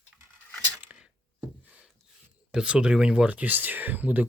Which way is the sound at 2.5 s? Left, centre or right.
Right.